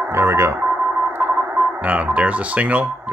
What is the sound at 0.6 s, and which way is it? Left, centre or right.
Radio, right.